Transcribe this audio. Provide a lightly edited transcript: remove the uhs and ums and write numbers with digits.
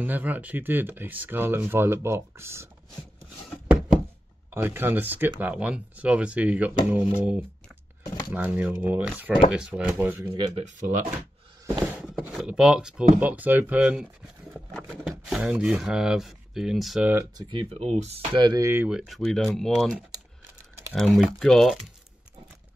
Never actually did a Scarlet and Violet box. I kind of skipped that one. So obviously you got the normal manual. Let's throw it this way, otherwise we're going to get a bit full up. Got the box, pull the box open, and you have the insert to keep it all steady, which we don't want. And we've got